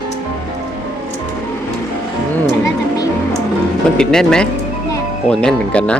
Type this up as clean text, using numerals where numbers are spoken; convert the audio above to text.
มันน่าจะไม่พอ มันติดแน่นไหม แน่น โอ้แน่นเหมือนกันนะ